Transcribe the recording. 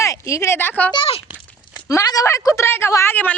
इकडे दाखव. माग भाई, कुत्रा आहे का वाघ आहे मला?